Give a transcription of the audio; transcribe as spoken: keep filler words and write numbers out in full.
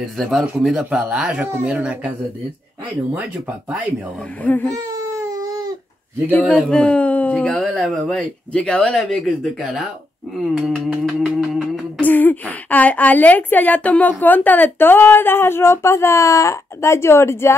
Eles levaram comida pra lá, já comeram na casa deles. Ai, não morde o papai, meu amor. Diga olá, mamãe. Diga olá, mamãe. Diga olá, amigos do canal. A Alexia já tomou conta de todas as roupas da, da Georgia.